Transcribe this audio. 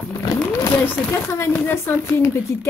J'ai acheté 99 centimes une petite